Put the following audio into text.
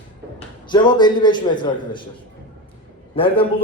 Cevap 55 metre arkadaşlar. Nereden buldun?